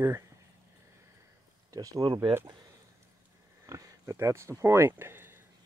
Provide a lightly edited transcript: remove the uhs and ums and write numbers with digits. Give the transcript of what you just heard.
Here, just a little bit, but that's the point.